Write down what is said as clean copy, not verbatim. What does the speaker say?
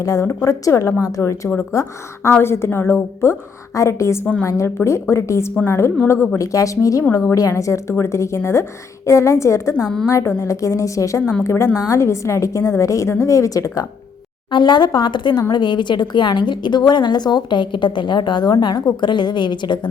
അതുകൊണ്ട് കുറച്ച് വെള്ളം മാത്രം ഒഴിച്ചു കൊടുക്കുക. ആവശ്യത്തിനുള്ള ഉപ്പ്, അര ടീസ്പൂൺ മഞ്ഞൾപ്പൊടി, 1 ടീസ്പൂൺ അളവിൽ മുളക് പൊടി, കാശ്മീരി മുളക് പൊടിയാണ് ചേർത്ത് കൊടുത്തിരിക്കുന്നത്. ഇതെല്ലാം ചേർത്ത് നന്നായിട്ടൊന്ന് ഇളക്കിയതിന് ശേഷം നമുക്കിവിടെ 4 വിസിലടിക്കുന്നത് വരെ ഇതൊന്ന് വേവിച്ചെടുക്കാം. അല്ലാതെ പാത്രത്തിൽ നമ്മൾ വേവിച്ചെടുക്കുകയാണെങ്കിൽ ഇതുപോലെ നല്ല സോഫ്റ്റായി കിട്ടത്തില്ല കേട്ടോ. അതുകൊണ്ടാണ് കുക്കറിൽ ഇത് വേവിച്ചെടുക്കുന്നത്.